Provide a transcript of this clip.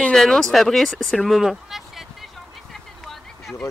Une annonce, Fabrice, c'est le moment.